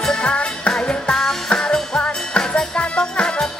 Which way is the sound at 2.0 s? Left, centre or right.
Left.